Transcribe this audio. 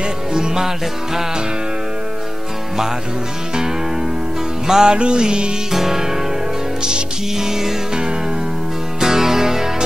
生まれた丸い丸い地球。